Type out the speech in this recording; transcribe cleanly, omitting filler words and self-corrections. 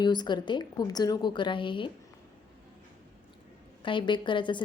Use करते. खूप जुनं कुकर आहे हे. काही बेक करायचं असेल.